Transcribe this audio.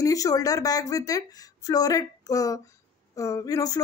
Shoulder bag with it, floret.